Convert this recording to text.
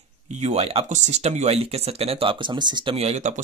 UI। आपको system UI लिख के सर्च करना है तो आपके सामने सिस्टम UI आएगा, तो आपको।